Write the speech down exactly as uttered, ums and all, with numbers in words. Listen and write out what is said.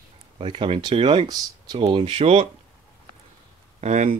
They come in two lengths, tall and short, and